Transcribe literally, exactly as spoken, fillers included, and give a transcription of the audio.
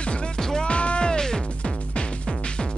Try.